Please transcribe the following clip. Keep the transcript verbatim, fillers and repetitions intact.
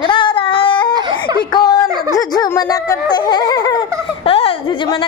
झगड़ा हो रहा है कि कौन झुझु मना करते हैं। झुझु मना।